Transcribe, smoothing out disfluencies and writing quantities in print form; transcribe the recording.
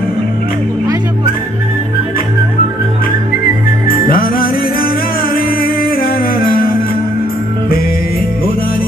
Godavari.